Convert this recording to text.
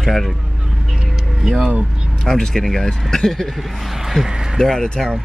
Tragic. Yo. I'm just kidding, guys. They're out of town.